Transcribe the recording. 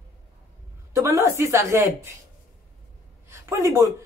Tobanda osisa rep. Mpo ni.